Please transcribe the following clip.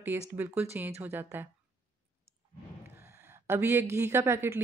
Test बिल्कुल change हो जाता है। अभी एक घी का पैकेट।